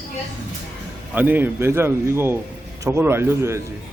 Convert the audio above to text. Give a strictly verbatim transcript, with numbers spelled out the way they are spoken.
아니, 매장 이거 저거를 알려줘야지.